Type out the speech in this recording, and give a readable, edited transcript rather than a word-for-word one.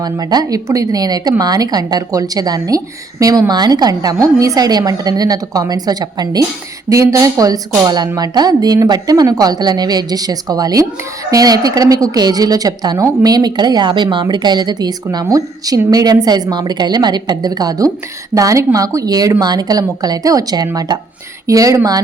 అనమాట. ఇప్పుడు ఇది నేనైతే మానిక అంటారు కొలిచేదాన్ని, మేము మానిక అంటాము. మీ సైడ్ ఏమంటారు అనేది నాతో కామెంట్స్లో చెప్పండి. దీంతోనే కొలుసుకోవాలన్నమాట. దీన్ని బట్టి మనం కొలతలు అనేవి అడ్జస్ట్ చేసుకోవాలి. నేనైతే ఇక్కడ మీకు కేజీలో చెప్తాను. మేము ఇక్కడ 50 మామిడికాయలు అయితే తీసుకున్నాము. మీడియం సైజ్ మామిడికాయలే, మరి పెద్దవి కాదు. దానికి మాకు 7 మానికల ముక్కలు అయితే వచ్చాయన్నమాట. 7.